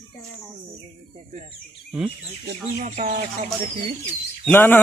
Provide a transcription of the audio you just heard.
হুম? দুই মাথা সাপ দেখি। না না।